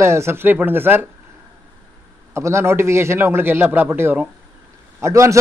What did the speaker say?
Subscribe பண்ணுங்கள் sir. அப்போ தான் நோட்டிஃபிகேஷனில் உங்களுக்கு எல்லா ப்ராப்பர்ட்டியும் வரும். அட்வான்ஸ்.